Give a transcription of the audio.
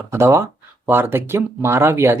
അഥവാ വാർദ്ധക്യം, മാറാവ്യാധി.